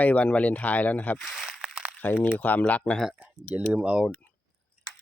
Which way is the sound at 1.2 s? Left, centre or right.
Centre.